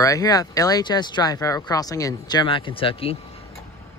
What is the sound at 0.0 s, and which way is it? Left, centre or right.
Speech, centre.